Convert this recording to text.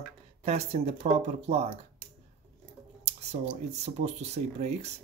Testing the proper plug. So it's supposed to say brakes.